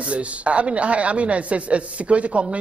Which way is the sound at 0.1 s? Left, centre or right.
Right.